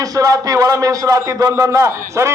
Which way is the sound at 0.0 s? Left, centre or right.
Right.